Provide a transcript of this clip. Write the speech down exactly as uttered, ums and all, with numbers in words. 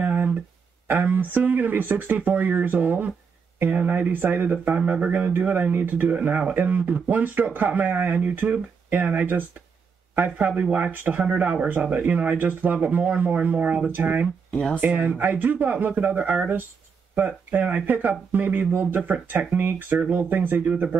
And I'm soon gonna be sixty-four years old, and I decided if I'm ever gonna do it, I need to do it now. And one stroke caught my eye on YouTube, and I just, I've probably watched a hundred hours of it. You know, I just love it more and more and more all the time. Yes. And I do go out and look at other artists, but and I pick up maybe little different techniques or little things they do with the brush.